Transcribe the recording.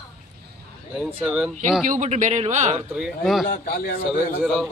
97 ಶಂಕ್ ಇವು ಬಿಟ್ರೆ ಬೇರೆ ಇಲ್ವಾ? 43 70.